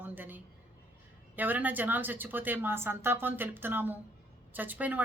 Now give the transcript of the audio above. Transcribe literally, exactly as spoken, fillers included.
ఉందని, ఎవరైనా జనాలు చచ్చిపోతే మా సంతాపం తెలుపుతున్నాము, చచ్చిపోయిన.